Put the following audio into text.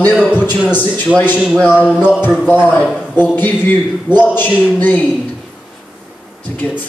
Never put you in a situation where I will not provide or give you what you need to get.